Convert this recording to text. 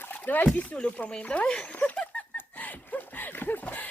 Давай пісюлю помиємо, давай.